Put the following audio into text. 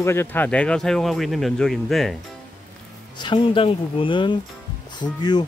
이제 다 내가 사용하고 있는 면적인데 상당 부분은 국유.